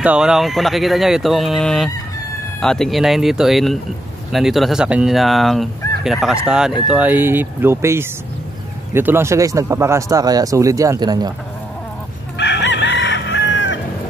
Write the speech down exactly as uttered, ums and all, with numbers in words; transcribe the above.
Ito, kung, kung nakikita nyo itong ating inahin dito ay nandito lang siya sa kanyang pinapakastahan. Ito ay blue face. Dito lang siya guys nagpapakasta, kaya sulit yan, tinan nyo.